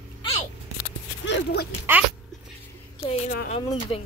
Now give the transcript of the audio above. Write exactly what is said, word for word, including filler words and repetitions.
Hey! Come here, boy. Ah. Okay, you know, I'm leaving.